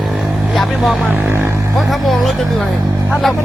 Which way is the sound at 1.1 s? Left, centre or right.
Right.